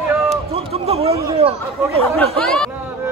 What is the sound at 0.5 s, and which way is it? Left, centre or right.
Speech, centre.